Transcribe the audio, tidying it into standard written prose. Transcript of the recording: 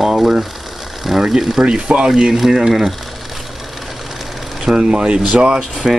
Now we're getting pretty foggy in here. I'm gonna turn my exhaust fan.